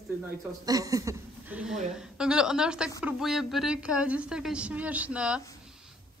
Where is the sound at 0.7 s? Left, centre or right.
Centre.